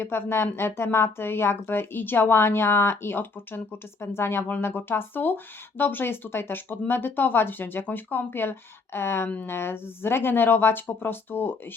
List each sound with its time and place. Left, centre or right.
0.0 s speech: left